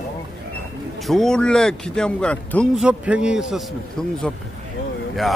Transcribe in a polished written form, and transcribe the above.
주은래 기념관 등소평이 있었습니다. 등소평. 야.